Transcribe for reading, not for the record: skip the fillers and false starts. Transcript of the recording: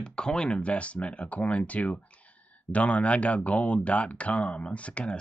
Coin investment, according to DaLaNagaGold.com. That's kind of